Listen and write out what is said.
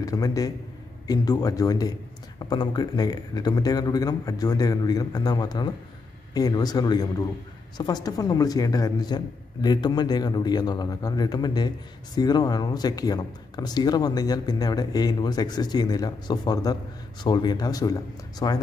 Determinant A into adjoint A. അപ്പം നമുക്ക് determinant A കണ്ടുപിടിക്കണം, അഡ്ജോയിന്റ് എ കണ്ടുപിടിക്കണം, എന്നാൽ മാത്രമാണ് എ ഇൻവേഴ്സ് കണ്ടുപിടിക്കാൻ പറ്റുള്ളൂ. So first of all നമ്മൾ ചെയ്യേണ്ട കാര്യം എന്ന് വെച്ചാൽ ഡിറ്റർമിനന്റ് എ കണ്ടുപിടിക്കുക എന്നുള്ളതാണ്. കാരണം determinant A 0 ആണോ ചെക്ക് ചെയ്യണം. കാരണം 0 വന്നു കഴിഞ്ഞാൽ പിന്നെ അവിടെ A inverse exist ചെയ്യുന്നില്ല. So further solve ചെയ്യേണ്ട ആവശ്യമില്ല. സോ.